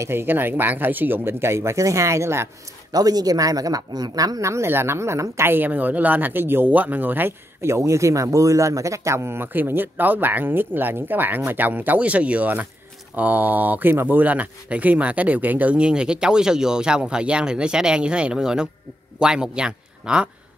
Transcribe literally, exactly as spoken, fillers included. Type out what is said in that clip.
Thì cái này các bạn có thể sử dụng định kỳ. Và cái thứ hai nữa là đối với những cây mai mà cái mọc một nấm, nấm này là nấm là nấm cây nha mọi người, nó lên thành cái dù á mọi người thấy. Ví dụ như khi mà bươi lên mà cái chất trồng mà khi mà nhất đối với bạn, nhất là những cái bạn mà trồng chấu với xơ dừa nè, ờ, khi mà bươi lên nè thì khi mà cái điều kiện tự nhiên thì cái chấu với xơ dừa sau một thời gian thì nó sẽ đen như thế này nè mọi người, nó quay một dần đó.